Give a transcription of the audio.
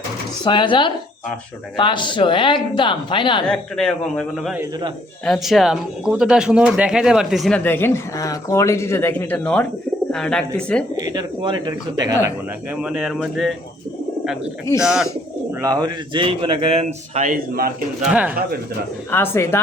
6500 টাকা। 500 একদম ফাইনাল। একটা টাকা কম হবে না ভাই এই জোড়া। আচ্ছা, কবুতরটা সুন্দরভাবে দেখাইতে পারতেছি না, দেখেন কোয়ালিটিটা দেখেন, এটা নর ডাকতেছে। এটার কোয়ালিটির কিছু দেখা লাগবে না, মানে এর মধ্যে একটা লাহোরের যেই মনে করেন সাইজ মার্কিন যা সব এর ভিতরে আছে। আছে। দাম।